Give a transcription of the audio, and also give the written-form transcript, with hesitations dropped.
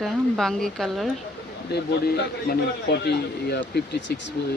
বাঙ্গি কালার। এটা বডি মানে 40 56।